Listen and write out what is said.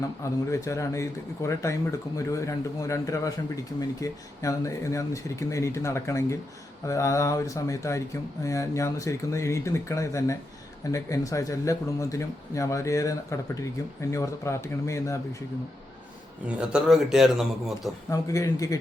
അതും കൂടി വെച്ചാലാണ് ഇത് കുറേ ടൈം എടുക്കും. ഒരു 2-3 2.5 വർഷം പിടിക്കും എനിക്ക് ഞാൻ ശരിക്കും എണീറ്റ് നടക്കണമെങ്കിൽ. അത് ആ ഒരു സമയത്തായിരിക്കും ഞാൻ ശരിക്കും എണീറ്റ് നിൽക്കണത് തന്നെ. എന്നെ സഹായിച്ച എല്ലാ കുടുംബത്തിനും ഞാൻ വളരെയേറെ കടപ്പെട്ടിരിക്കും. എന്നെ ഓർത്ത് പ്രാർത്ഥിക്കണമേ എന്ന് അപേക്ഷിക്കുന്നു. എത്ര രൂപ കിട്ടിയായിരുന്നു നമുക്ക് മൊത്തം? എനിക്ക്.